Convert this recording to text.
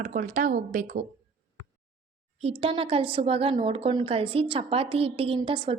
ಮಾಡ್ಕೊಳ್ತಾ ಹೋಗಬೇಕು. ಹಿಟ್ಟನ್ನು ಕಲಸುವಾಗ ನೋಡ್ಕೊಂಡು ಕಲಸಿ. ಚಪಾತಿ ಹಿಟ್ಟಿಗಿಂತ ಸ್ವಲ್ಪ.